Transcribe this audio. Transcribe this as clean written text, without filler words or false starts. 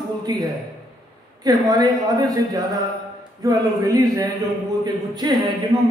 फूलती है कि हमारे आधे से ज़्यादा जो एलोवेलीज हैं, जो अंगूर के गुच्छे हैं, जिन्हों।